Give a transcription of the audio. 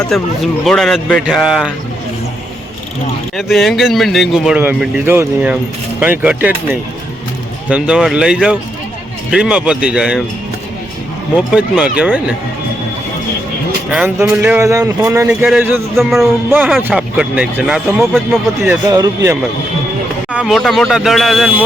ભોળાનાથ બેઠા. એ તો એન્ગેજમેન્ટ રીંગું મળવા માંડી. જો અહીંયા આમ કંઈ ઘટે જ નહીં. તમે તમારે લઈ જાઓ, ફ્રીમાં પતી જાય એમ, મફતમાં કહેવાય ને. આમ તમે લેવા જાઓ ને સોનાની કરે છે તો તમારું બહાર છાપ કરી નાખશે ને. આ તો મફતમાં પતી જાય 10 રૂપિયામાં. આ મોટા મોટા દડા છે ને.